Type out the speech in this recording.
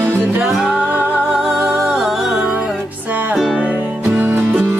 The dark side.